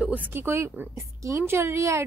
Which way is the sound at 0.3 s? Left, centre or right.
Right.